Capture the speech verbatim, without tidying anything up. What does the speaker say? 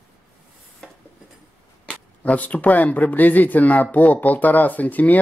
Отступаем приблизительно по полтора сантиметра.